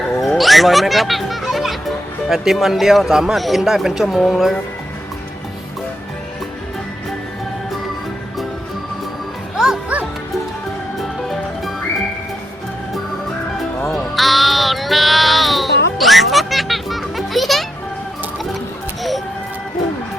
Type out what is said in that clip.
โอ้อร่อยไหมครับ ไอติมอันเดียวสามารถกินได้เป็นชั่วโมงเลยครับ อ๋อ Oh no!